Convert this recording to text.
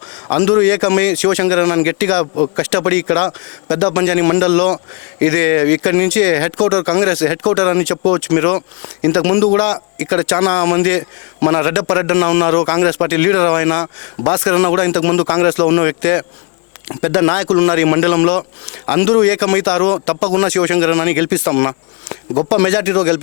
అందరూ ఏకమై శివశంకర్ అన్నని గట్టిగా కష్టపడి ఇక్కడ పెద్ద పంజాని మండల్లో ఇది ఇక్కడి నుంచి head quarter, Congress head quarter అని చెప్పుకోవచ్చు మీరు. ఇంతకుముందు కూడా ఇక్కడ చాలా మంది మన రెడ్డప్ప రెడ్డన్న ఉన్నారు, కాంగ్రెస్ పార్టీ లీడర్ ఆయన భాస్కర్ అన్న కూడా ఇంతకుముందు కాంగ్రెస్లో ఉన్న వ్యక్తే. పెద్ద నాయకులు ఉన్నారు ఈ మండలంలో. అందరూ ఏకమవుతారు, తప్పకుండా శివశంకర్ అన్నని గెలిపిస్తామన్నా, గొప్ప మెజార్టీతో.